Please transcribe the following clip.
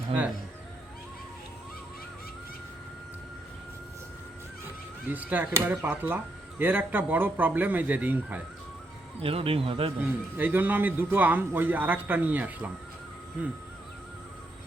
হ্যাঁ, বীজটা একেবারে পাতলা। এর একটা বড় প্রবলেম এই যে রিং হয়। এরও রিং হয়, তাই তো? এই জন্য আমি দুটো আম ওই আর একটা নিয়ে আসলাম। হুম।